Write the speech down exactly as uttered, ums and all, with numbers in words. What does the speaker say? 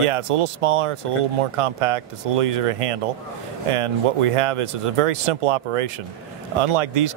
Yeah, it's a little smaller, it's a little more compact, it's a little easier to handle. And what we have is it's a very simple operation. Unlike these